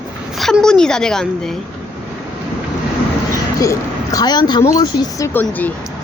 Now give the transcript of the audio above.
3분이 다 돼가는데. 과연 다 먹을 수 있을 건지.